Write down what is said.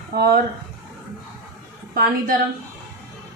और पानी दरंग।